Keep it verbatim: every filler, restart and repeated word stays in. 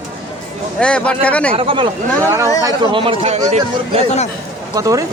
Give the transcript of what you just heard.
এ বট খাবে না? না না, কত করে?